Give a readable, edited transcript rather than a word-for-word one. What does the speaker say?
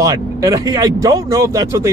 And I don't know if that's what they